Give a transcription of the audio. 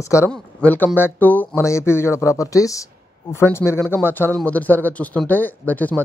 నమస్కారం, welcome back to మన AP Vijayawada properties. Friends, మీరు కనుక మా ఛానల్ మొదటిసారిగా చూస్తుంటే దయచేసి మా